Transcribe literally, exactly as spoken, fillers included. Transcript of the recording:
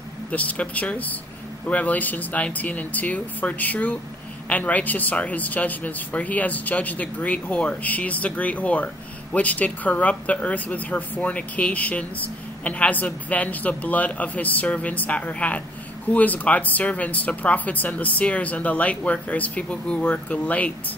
The scriptures, Revelations nineteen and two. For true and righteous are his judgments, for he has judged the great whore. She is the great whore, which did corrupt the earth with her fornications, and has avenged the blood of his servants at her hand. Who is God's servants? The prophets and the seers and the light workers, people who work light.